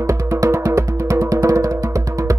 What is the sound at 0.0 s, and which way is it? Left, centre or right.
Music, right.